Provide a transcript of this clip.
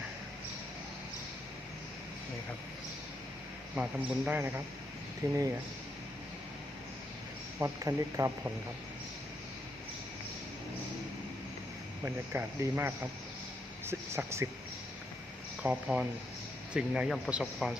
นี่ครับ มาทำบุญได้นะครับ ที่นี่ วัดคณิกาผลครับ บรรยากาศดีมากครับ ศักดิ์สิทธิ์ ขอพรสิ่งใดย่อมประสบความ